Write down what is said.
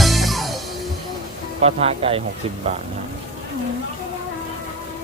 ปะทะไก่60 บาทนะฮะ